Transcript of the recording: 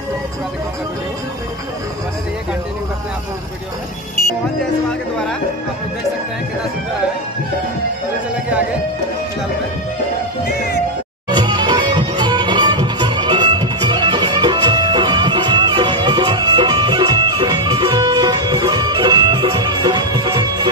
पूरा दिखाऊंगा वीडियो, बने रहिए, कंटिन्यू करते हैं आप लोग वीडियो में। मोहन जायसवाल के द्वारा आप लोग देख सकते हैं कितना सुंदर है। चलिए चलेंगे आगे फिलहाल में।